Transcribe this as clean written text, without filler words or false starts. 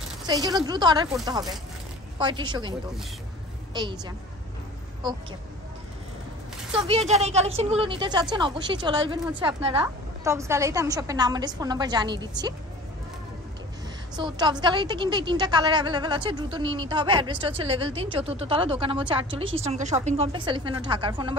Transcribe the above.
তো এই জন্য দ্রুত অর্ডার করতে হবে। 3500 কিন্তু। 3500। এই যে, ওকে। সো ভিউয়ার, যারা এই কালেকশনগুলো নিতে চাচ্ছেন অবশ্যই চলে আসবেন হচ্ছে আপনারা টপস গ্যালারিতে। আমি শপের নাম, address, phone number জানিয়ে দিচ্ছি। সো টপস গ্যালারিতে কিন্তু এই তিনটা কালার অ্যাভেলেবেল আছে, দ্রুত নিয়ে নিতে হবে। অ্যাড্রেসটা হচ্ছে লেভেল 3, চতুর্থ তলা, দোকান নম্বর হচ্ছে 48, eastern shopping complex, elephant, ঢাকার। Phone number.